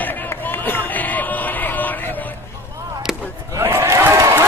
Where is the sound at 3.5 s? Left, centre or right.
Right.